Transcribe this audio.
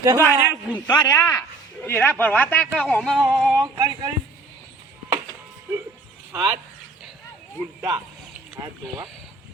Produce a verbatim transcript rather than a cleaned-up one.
અરે ગુંટા રહ્યા એરા ભરવાતા કે ઓમાં ઓમ કરી કરી. હાથ ગુંટા. હા, જોવા.